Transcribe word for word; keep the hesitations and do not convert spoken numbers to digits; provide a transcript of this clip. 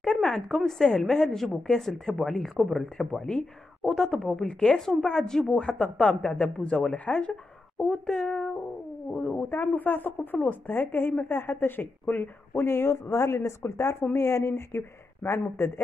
كان ما عندكم سهل مهل، جيبوا كاس اللي تحبوا عليه، الكبر اللي تحبوا عليه، وتطبعوا بالكاس، ومن بعد تجيبوا حتى غطاء نتاع دبوزه ولا حاجة وت... وتعملوا فيها ثقب في الوسط هكا، هي ما فيها حتى شيء. كل واللي يظهر للناس كل تعرفوا، mais يعني نحكي مع المبتدئات.